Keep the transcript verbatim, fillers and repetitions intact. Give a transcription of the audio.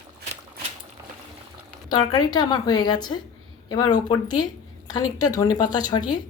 তরকারিটা আমার হয়ে গেছে। এবার ওপর দিয়ে খানিকটা ধনেপাতা ছড়িয়ে।